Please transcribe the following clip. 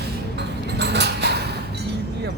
Ini yang.